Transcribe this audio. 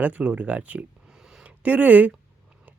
ஒரு காட்சி. திரு.